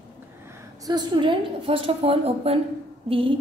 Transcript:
So student, first of all open the